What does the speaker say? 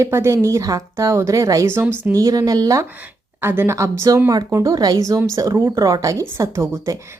ಪದೇ ನೀರು ಹಾಕ್ತಾ ಹೋದರೆ ರೈಸೋಮ್ಸ್ ನೀರನ್ನೆಲ್ಲ ಅದನ್ನು ಅಬ್ಸರ್ವ್ ಮಾಡಿಕೊಂಡು ರೈಸೋಮ್ಸ್ ರೂಟ್ ರಾಟ್ ಆಗಿ ಸತ್ತು ಹೋಗುತ್ತೆ.